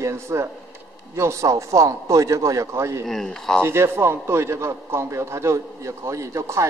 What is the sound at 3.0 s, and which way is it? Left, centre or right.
Speech, centre.